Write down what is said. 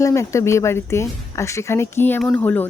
একটা বিয়ে বাড়িতে, আর সেখানে কি এমন হলো।